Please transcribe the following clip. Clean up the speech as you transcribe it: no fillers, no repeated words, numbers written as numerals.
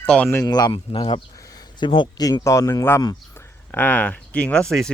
ต่อ 1 ลำนะครับ 16 กิ่งต่อ 1 ลำ กิ่งละ